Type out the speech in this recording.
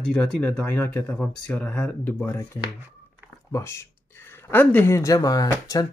دیراتینە داعینا کەت ئەوان پرسیارە هەر دووبارەکەین. باش. ئەم دهێن جەماعەت چەند.